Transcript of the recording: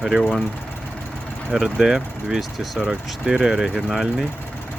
Оріон РД 244 оригінальний.